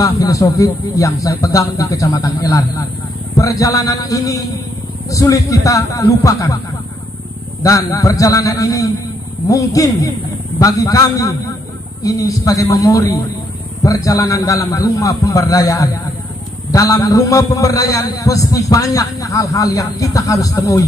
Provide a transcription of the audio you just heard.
Filosofi yang saya pegang di Kecamatan Elar. Perjalanan ini sulit kita lupakan, dan perjalanan ini mungkin bagi kami ini sebagai memori perjalanan dalam rumah pemberdayaan. Dalam rumah pemberdayaan pasti banyak hal-hal yang kita harus temui.